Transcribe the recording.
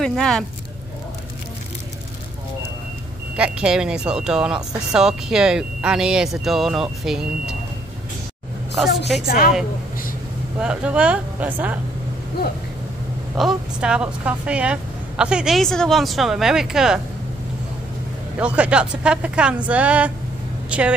In them. Get Kieran these little donuts. They're so cute. And he is a donut fiend. Got some drinks here. What's that? Look. Oh, Starbucks coffee, yeah. I think these are the ones from America. Look at Dr. Pepper cans there. Cherry.